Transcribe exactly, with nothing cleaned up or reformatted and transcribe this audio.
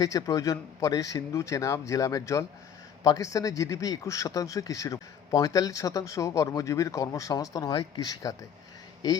সেচে প্রয়োজন পড়ে সিন্ধু, চেনাব, ঝিলামের জল। পাকিস্তানের জিডিপি একুশ শতাংশ কৃষির, পঁয়তাল্লিশ শতাংশ কর্মজীবীর কর্মসংস্থান হয় কৃষিখাতে। এই।